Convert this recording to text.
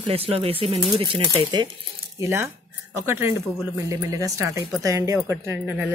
ప్లేస్లో వేసి మెన్యూర్ ఇచ్చినట్టయితే ఇలా 1-2 పువ్వులు మెల్లిమెల్లిగా స్టార్ట్ అయిపోతాయండి. 1-2 నెలల.